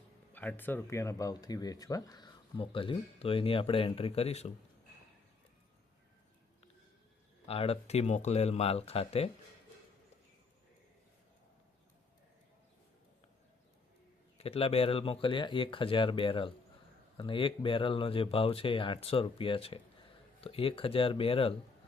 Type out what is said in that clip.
800 રૂપિયાના ભાવથી વેચવા મોકલ્યું. તો એની આપણે એન્ટ્રી કરીશું. આડતથી મોકલેલ માલ ખાતે કેટલા બેરલ મોકલ્યા? 1000 બેરલ, અને એક બેરલનો જે ભાવ છે એ 800 રૂપિયા છે. તો 1000 બેરલ.